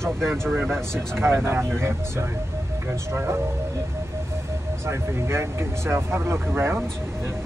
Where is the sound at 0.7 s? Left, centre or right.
Right.